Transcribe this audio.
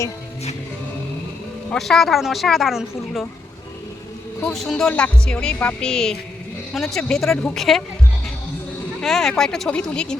অসাধারণ অসাধারণ ফুলগুলো, খুব সুন্দর লাগছে। ওরে বাপরে, মনে হচ্ছে ভেতরে ঢুকে হ্যাঁ কয়েকটা ছবি তুলি কিন্তু।